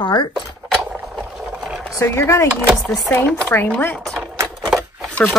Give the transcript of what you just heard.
Heart. So you're going to use the same framelit for